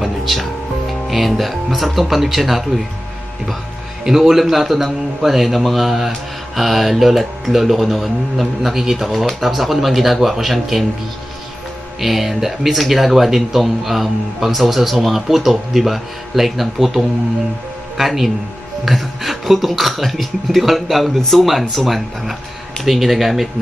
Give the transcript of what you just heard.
Panutsa. And masarap tong panutsa na to eh. Diba? Inuulam na to ng mga lola at lolo ko noon, nakikita ko. Tapos ako naman ginagawa ko siyang candy. And minsan ginagawa din tong pangsawsaw sa mga puto, di ba? Like ng putong kanin. Putong kanin. Hindi ko alam tawag doon. Suman, suman, tama. Ito yung ginagamit.